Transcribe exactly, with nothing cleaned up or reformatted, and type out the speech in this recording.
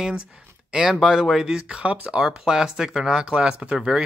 And by the way, these cups are plastic. They're not glass, but they're very